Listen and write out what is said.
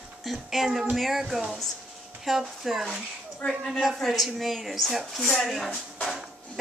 And the marigolds help the tomatoes, help keep the